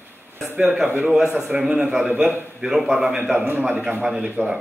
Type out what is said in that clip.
Sper ca biroul ăsta să rămână într-adevăr birou parlamentar, nu numai de campanie electorală.